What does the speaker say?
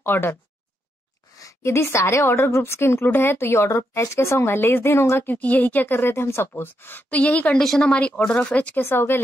Order. यदि सारे order groups के इंक्लूड है तो ये order of H कैसा होगा? लेस देन होगा, क्योंकि यही क्या कर रहे थे हम सपोज। तो यही कंडीशन हमारी, order of H कैसा हो गया?